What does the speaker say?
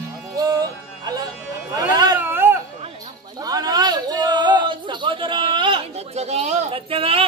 ஓ ஆனால் ஓ சகோதரா தச்சகா.